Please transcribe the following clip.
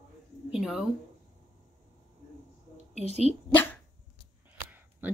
You know. Is he?